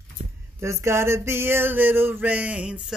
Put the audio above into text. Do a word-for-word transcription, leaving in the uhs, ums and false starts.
There's gotta be a little rain.